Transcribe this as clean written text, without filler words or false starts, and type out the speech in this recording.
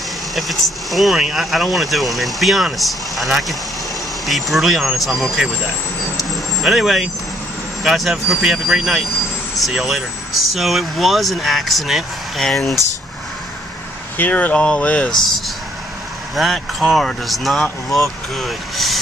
If it's boring, I don't want to do them. And be honest, and I can be brutally honest, I'm okay with that. But anyway, guys, hope you have a great night. See y'all later. So it was an accident, and here it all is. That car does not look good.